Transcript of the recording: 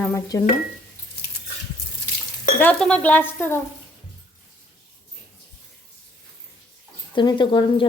আমার জন্য। দাও তোমার গ্লাসটা দাও। তুমি তো গরম জল।